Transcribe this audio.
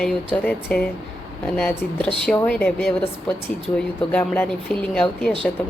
ગાયો ચરે છે અને આ જે દ્રશ્ય હોય ને, 2 વર્ષ પછી જોયું તો ગામડાની ફિલિંગ આવતી હશે તમને.